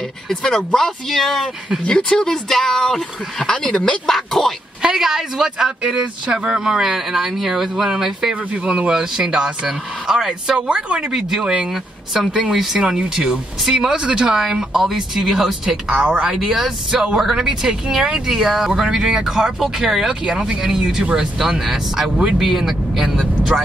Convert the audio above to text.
It's been a rough year. YouTube is down. I need to make my coin. Hey guys, what's up? It is Trevor Moran, and I'm here with one of my favorite people in the world, Shane Dawson. Alright, so we're going to be doing something we've seen on YouTube. See, most of the time, all these TV hosts take our ideas, so we're gonna be taking your idea. We're gonna be doing a carpool karaoke. I don't think any YouTuber has done this. I would be in the